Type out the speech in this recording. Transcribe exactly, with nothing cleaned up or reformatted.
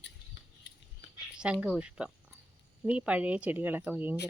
ശംഖുപുഷ്പം. ഈ പഴയ ചെടികളൊക്കെ ഭയങ്കര.